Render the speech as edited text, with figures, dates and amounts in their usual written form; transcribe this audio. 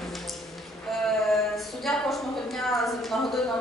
Суддя кожного дня на годину.